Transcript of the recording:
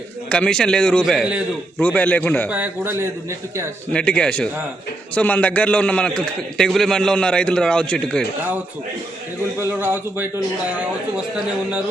Commission లేదు, రూపాయి? లేదు. రూపాయి లేకుండా. రూపాయి కూడా లేదు, net cash. Net cash. So మన దగ్గరలో ఉన్న, మన టేకులపల్లి మండలంలో ఉన్న రైతులు రావచ్చు ఇటుకు. రావచ్చు, టేకులపల్లిలో రావచ్చు, బయట వాళ్ళు కూడా రావచ్చు, వస్తూనే ఉన్నారు.